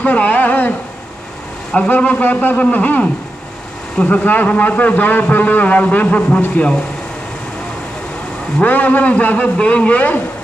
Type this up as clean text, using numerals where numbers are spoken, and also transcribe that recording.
पर आया है। अगर वो कहता कि नहीं, तो सरकार फरमाते जाओ पहले वालिदैन से पूछ के आओ, वो अगर इजाज़त देंगे।